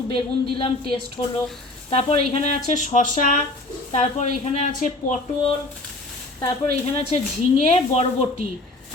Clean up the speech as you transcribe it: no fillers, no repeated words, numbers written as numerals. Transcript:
বেগুন দিলাম, টেস্ট হলো। তারপর এখানে আছে শসা, তারপর এখানে আছে পটল, তারপর এখানে আছে ঝিঙে, বরবটি।